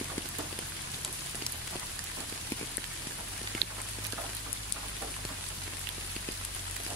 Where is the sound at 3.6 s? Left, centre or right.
Right.